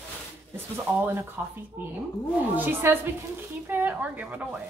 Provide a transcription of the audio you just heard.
This was all in a coffee theme. Ooh. She says we can keep it or give it away.